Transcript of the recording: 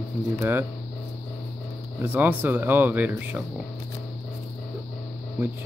You can do that. There's also the elevator shuffle, which